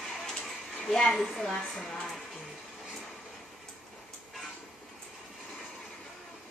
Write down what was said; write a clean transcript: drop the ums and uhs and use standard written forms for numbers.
Yeah, he's the last alive, dude.